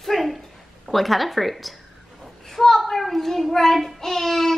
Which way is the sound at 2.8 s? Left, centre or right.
Centre.